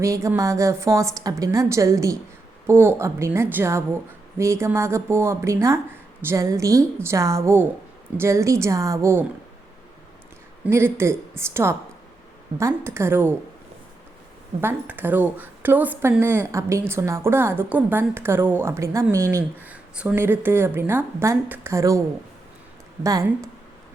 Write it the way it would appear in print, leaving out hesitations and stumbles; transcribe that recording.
வேகமாக ஃபாஸ்ட் அப்படின்னா ஜல்தி, போ அப்படின்னா ஜாவோ. வேகமாக போ அப்படின்னா ஜல்தி ஜாவோ, ஜல்தி ஜாவோ. நிறுத்து ஸ்டாப், பந்த் கரோ, பந்த் கரோ. க்ளோஸ் பண்ணு அப்படின்னு சொன்னால் கூட அதுக்கும் பந்த் கரோ அப்படின்னு தான் மீனிங். ஸோ நிறுத்து அப்படின்னா பந்த் கரோ, பந்த்.